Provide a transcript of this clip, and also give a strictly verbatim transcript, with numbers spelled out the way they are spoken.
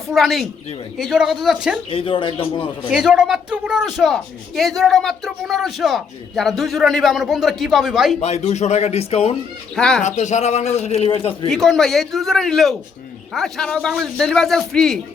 Full running. জি ভাই। এই জোড়া কত যাচ্ছেন? এই জোড়াটা একদম পনেরোশো টাকা। এই জোড়া মাত্র পনেরোশো, এই জোড়াটা মাত্র পনেরোশো। যারা দুই জোড়া নিবে আমার বন্ধুরা কি পাবে ভাই? ভাই দুইশো টাকা ডিসকাউন্ট, হ্যাঁ। সাথে সারা বাংলাদেশে delivery charge free. কি কোন ভাই, এই দুই জোড়া নিলেও হ্যাঁ সারা বাংলাদেশ delivery charge free.